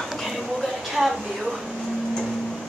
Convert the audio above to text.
Okay, we'll get a cab view.